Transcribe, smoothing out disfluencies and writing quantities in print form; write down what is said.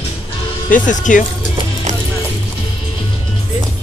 This is cute.